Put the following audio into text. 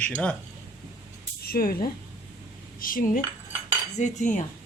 Ha. Şöyle. Şimdi zeytinyağı.